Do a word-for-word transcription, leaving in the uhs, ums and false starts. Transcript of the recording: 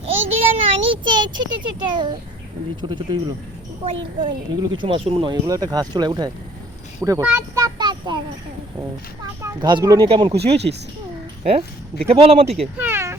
এইগুলো না, নিচে ছোট ছোট। এই ছোটো ছোটো এগুলো? গোল গোল। এগুলো কিছু মাশরুম নয়, এগুলো একটা ঘাস চলে উঠায়, উঠে পড়। পাতা পাতা মতন। হ্যাঁ। পাতা। ঘাসগুলো নিয়ে কেমন খুশি হয়েছিস? হুম। হ্যাঁ, দেখে বল আমার দিকে। হ্যাঁ।